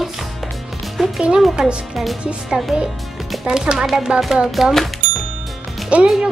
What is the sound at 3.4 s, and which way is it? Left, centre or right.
Speech, right.